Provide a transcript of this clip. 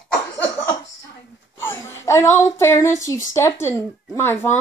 In all fairness, you've stepped in my vomit.